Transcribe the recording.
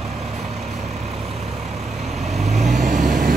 (no speech)